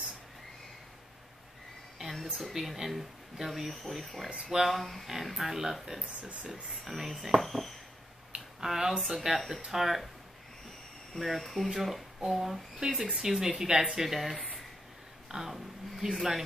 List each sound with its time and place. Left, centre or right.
2.0 s a sound: centre
2.4 s speech: centre
8.5 s speech: centre
11.1 s speech: centre
12.7 s speech: centre
14.3 s a sound: left
15.3 s speech: centre